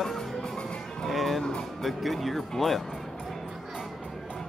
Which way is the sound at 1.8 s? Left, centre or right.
Centre.